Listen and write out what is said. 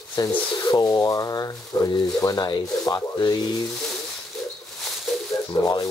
Since 4, which is when I bought these from Wally.